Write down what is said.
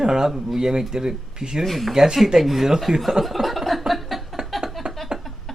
Abi bu yemekleri pişirince gerçekten güzel oluyor.